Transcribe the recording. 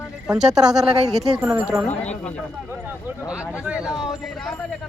75,000ला काही घेतले पुन्हा मित्रांनो.